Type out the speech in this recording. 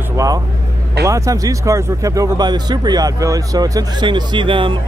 As well. A lot of times these cars were kept over by the Superyacht Village, so it's interesting to see them